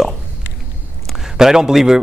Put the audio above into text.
So, but I don't believe